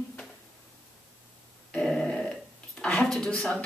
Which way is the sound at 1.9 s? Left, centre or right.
Centre.